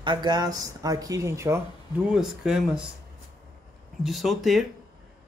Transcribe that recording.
A gás aqui, gente, ó, duas camas de solteiro.